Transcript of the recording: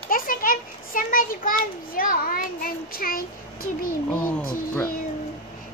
That's like if somebody grabs your arm and trying to be mean to you.